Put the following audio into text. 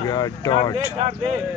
गया डॉट।